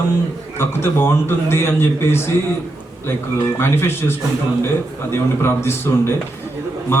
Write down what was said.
దక్కితే బాగుంటుంది అని చెప్పేసి లైక్ మేనిఫెస్ట్ చేసుకుంటూ ఉండే, ఆ దేవుణ్ణి ప్రార్థిస్తూ ఉండే. మా.